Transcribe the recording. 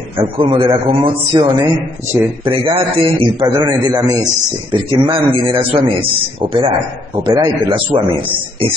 Al colmo della commozione dice: pregate il padrone della messe perché mandi nella sua messe operai, operai per la sua messe. E